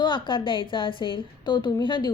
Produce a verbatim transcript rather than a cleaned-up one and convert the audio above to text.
जो आकार द्यायचा असेल तो तुम्ही हा देऊ.